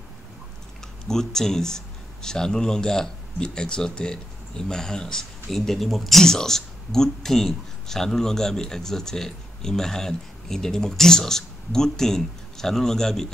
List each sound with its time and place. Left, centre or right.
1.0 s speech: centre